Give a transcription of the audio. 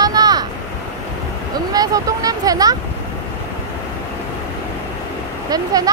하나, 읍내에서 똥 냄새나? 냄새나?